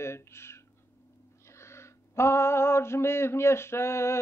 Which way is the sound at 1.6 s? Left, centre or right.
Left.